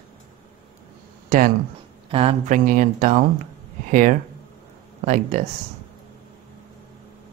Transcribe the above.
10 and bringing it down here like this.